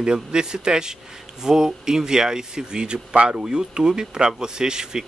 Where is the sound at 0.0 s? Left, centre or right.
Centre.